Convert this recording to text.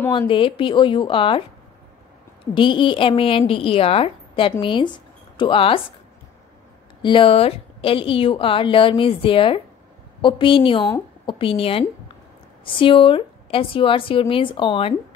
Demander, P-O-U-R, D-E-M-A-N-D-E-R, that means to ask. Leur, L-E-U-R, leur means their. Opinion, opinion. Sur, S-U-R, sur means on.